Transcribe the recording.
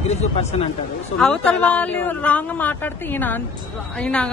Aggressive person అంటారు. So అవతల వాళ్ళు రాంగ్ మాట్లాడితే ఈయన.